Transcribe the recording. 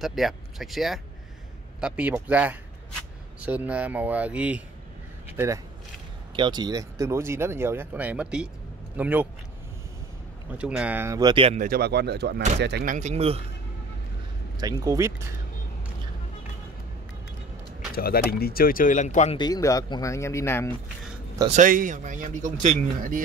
Thất đẹp, sạch sẽ, tapi bọc da, sơn màu ghi. Đây này, keo chỉ này, tương đối zin rất là nhiều nhé. Chỗ này mất tí, nhôm nhôm. Nói chung là vừa tiền để cho bà con lựa chọn là xe tránh nắng tránh mưa, tránh Covid. Chở gia đình đi chơi chơi lăng quăng tí cũng được, hoặc là anh em đi làm thợ xây, hoặc là anh em đi công trình, đi.